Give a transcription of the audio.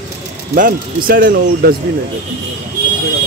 Ma'am, इस side है ना, वो डस्टबिन है।